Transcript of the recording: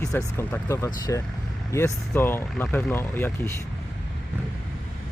Pisać, skontaktować się. Jest to na pewno jakiś